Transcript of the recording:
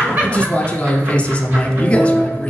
I'm just watching all your faces. I'm like, you guys are like